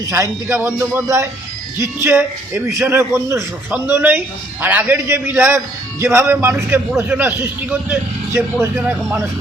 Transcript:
সায়ন্তিকা বন্দ্যোপাধ্যায় জিতছে, এ বিষয়ে কোনো সন্দেহ নেই। আর আগের যে বিধায়ক যেভাবে মানুষকে প্ররোচনা সৃষ্টি করছে, সে প্ররোচনা মানুষ।